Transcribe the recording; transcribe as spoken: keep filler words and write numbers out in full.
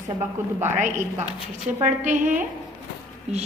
सबक को दोबारा एक बार फिर से पढ़ते हैं।